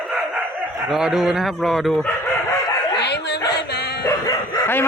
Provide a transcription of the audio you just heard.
รอดูนะครับ รอดู ไหนมาไม่มา ใคร